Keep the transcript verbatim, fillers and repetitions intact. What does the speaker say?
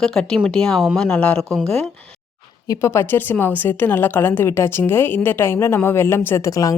கட்டி மட்டியும் ஆகாமல் நல்லாயிருக்குங்க. இப்போ பச்சரிசி மாவு சேர்த்து நல்லா கலந்து விட்டாச்சுங்க. இந்த டைமில் நம்ம வெல்லம் சேர்த்துக்கலாங்க.